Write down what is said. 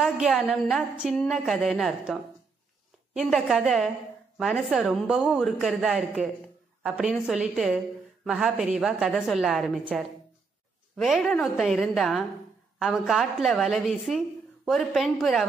உபாக்யானம்னா சின்ன கதைன்னு அர்த்தம். இந்த கதை மனசை ரொம்பவும் உருக்கிறதா இருக்கு அப்படின்னு சொல்லிட்டு மகா பெரியவா கதை சொல்ல ஆரம்பிச்சார். வேடன் ஒருத்தன் இருந்தான். அவன் காட்டுல வலை வீசி ஒரு பெண் புறாவை